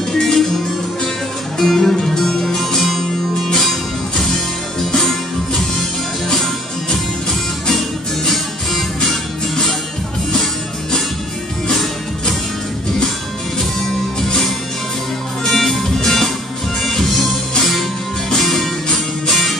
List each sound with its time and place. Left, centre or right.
0.1 s music: centre
1.6 s music: centre
4.7 s music: centre
13.8 s music: centre
15.5 s music: centre
16.8 s music: centre